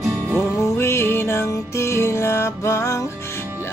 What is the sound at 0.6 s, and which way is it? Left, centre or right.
Music, left.